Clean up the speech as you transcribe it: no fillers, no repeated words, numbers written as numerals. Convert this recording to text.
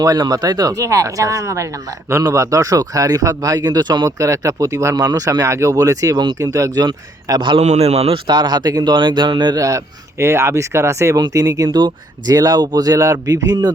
Mobile number, তাই তো? জি হ্যাঁ, এটা আমার মোবাইল নাম্বার। ধন্যবাদ দর্শক। হ্যাঁ, রিফাত ভাই কিন্তু চমৎকার একটা প্রতিভার মানুষ, আমি আগেও বলেছি, এবং কিন্তু একজন ভালো মনের মানুষ। তার হাতে কিন্তু অনেক ধরনের আবিষ্কার আছে এবং তিনি কিন্তু জেলা উপজেলার বিভিন্ন।